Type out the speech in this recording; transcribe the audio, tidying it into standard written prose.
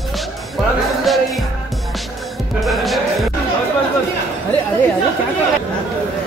परम सुंदर। अरे अरे अरे क्या कर रहा है?